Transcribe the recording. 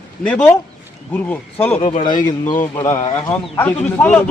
নেব, ঘুরবো, চলো। ওরে বেড়া, এই নো বেড়া, এখন আরে তুমি চলো।